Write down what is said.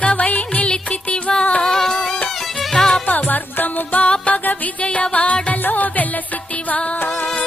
Why నిలిచితివా, తాపవర్గము బాపగ విజయవాడలో వెలసితివా.